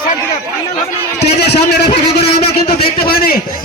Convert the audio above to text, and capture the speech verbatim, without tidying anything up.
স্টেজের সামনে ফাঁকা করে আমরা কিন্তু দেখতে পাইনি।